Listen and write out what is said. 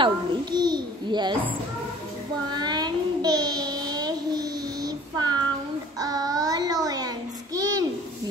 Loudly. Monkey. Yes. One day he found a lion skin.